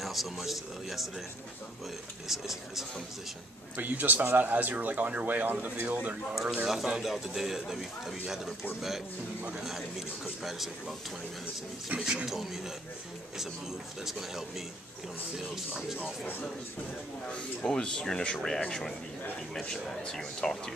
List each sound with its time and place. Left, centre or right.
0.0 s speech: centre
2.2 s speech: centre
3.7 s speech: right
6.3 s speech: centre
9.6 s speech: centre
15.3 s speech: centre
17.6 s speech: centre